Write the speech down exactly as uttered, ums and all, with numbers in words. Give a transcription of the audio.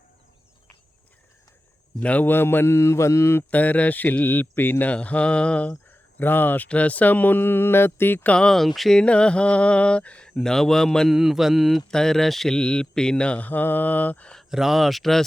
ನವಮನ್ವಂತರಶಿಲ್ಪಿನಃ ರಾಷ್ಟ್ರಸಮುನ್ನತಿಕಾಂಕ್ಷಿಣಃ, ನವಮನ್ವಂತರಶಿಲ್ಪಿನಃ ರಾಷ್ಟ್ರ.